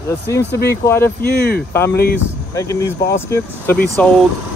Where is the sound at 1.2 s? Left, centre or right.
Left.